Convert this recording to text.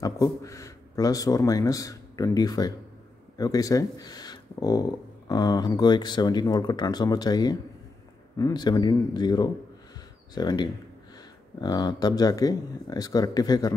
आपको प्लस और माइनस 25। वो कैसे है, वो हमको एक 17 वोल्ट का ट्रांसफार्मर चाहिए, 17 0 17, तब जाके इसको रेक्टिफाई करना।